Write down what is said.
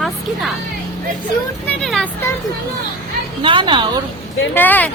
হাসকি না। কিউট না, এটা রাস্তার কুকুর। না না, ওর হ্যাঁ।